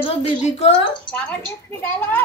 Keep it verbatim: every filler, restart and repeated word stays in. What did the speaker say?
दो दीदी को।